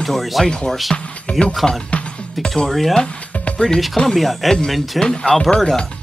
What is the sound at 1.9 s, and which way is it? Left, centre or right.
Music, left.